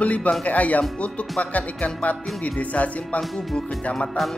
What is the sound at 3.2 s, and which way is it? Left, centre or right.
Speech, centre.